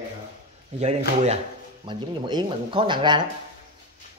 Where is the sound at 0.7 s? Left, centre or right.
Right.